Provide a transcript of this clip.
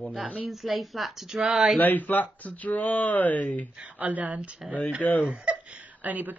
That means lay flat to dry. Lay flat to dry. I learned it. There you go. Only because.